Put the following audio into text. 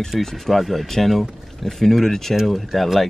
Make sure you subscribe to our channel. And if you're new to the channel, hit that like.